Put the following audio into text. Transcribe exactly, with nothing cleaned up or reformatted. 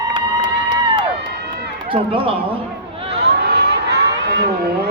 จบแล้วเหรอ โอ้โห